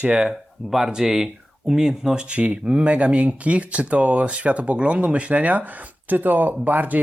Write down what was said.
Bardziej umiejętności mega miękkich, czy to światopoglądu, myślenia, czy to bardziej